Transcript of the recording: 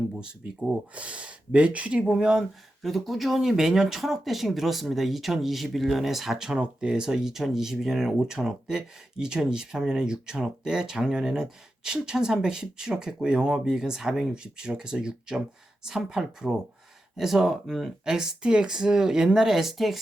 모습이고, 매출이 보면 그래도 꾸준히 매년 1,000억대씩 늘었습니다. 2021년에 4천억대에서 2022년에는 5천억대, 2023년에 6천억대, 작년에는 7,317억 했고요. 영업이익은 467억 해서 6.38% 해서 STX, 옛날에 STX.